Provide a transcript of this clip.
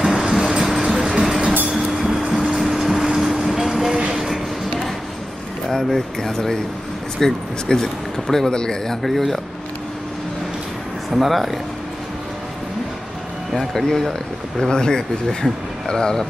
क्या देख के हंस रही हो? इसके कपड़े बदल गए, यहाँ खड़ी हो जाओ। समारा आ गया, यहाँ खड़ी हो जाओ, इसके कपड़े बदल गए पिछले हरा हरा।